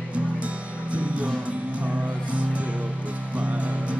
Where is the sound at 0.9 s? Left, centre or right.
Right.